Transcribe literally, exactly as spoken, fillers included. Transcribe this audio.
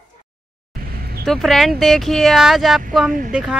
तो फ्रेंड देखिए, आज आपको हम दिखा।